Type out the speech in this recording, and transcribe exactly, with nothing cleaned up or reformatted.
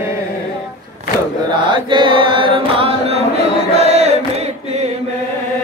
सुगरा के अरमान मिल गए मिट्टी में।